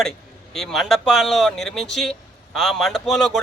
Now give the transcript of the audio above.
ఈ మండపాల్లో నిర్మించి ఆ మండపంలో కూడా.